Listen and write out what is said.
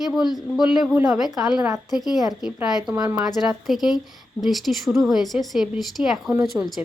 বললে ভুল হবে, কাল রাত থেকেই আর কি, প্রায় তোমার মাঝরাত থেকেই বৃষ্টি শুরু হয়েছে, সে বৃষ্টি এখনও চলছে।